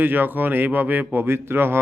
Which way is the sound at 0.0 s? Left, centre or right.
Right.